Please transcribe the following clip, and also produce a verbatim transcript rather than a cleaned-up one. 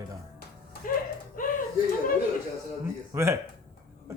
여기가 왜 제가 생각되겠어요? 왜?